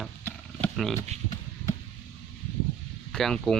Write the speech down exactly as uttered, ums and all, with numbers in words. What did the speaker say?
นี่ เครื่องปรุง